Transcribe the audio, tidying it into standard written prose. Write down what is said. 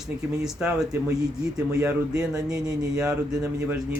Мені ставити, мої діти, моя родина. Ні, ні, ні, я родина мені важніша.